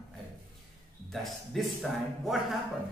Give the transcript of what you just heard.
This time, what happened?